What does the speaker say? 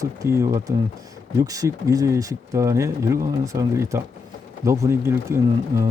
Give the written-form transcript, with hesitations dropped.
습기와 같은 육식 위주의 식단에 열광하는 사람들이 있다. 높은 인기를 끄는.